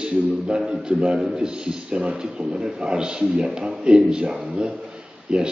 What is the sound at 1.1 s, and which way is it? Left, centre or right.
A man's voice, centre.